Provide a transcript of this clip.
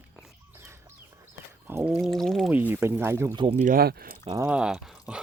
โอ้ยเป็นไงท่านผู้ชมนี่นะ